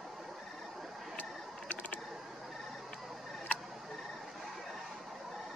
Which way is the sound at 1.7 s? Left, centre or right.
Left.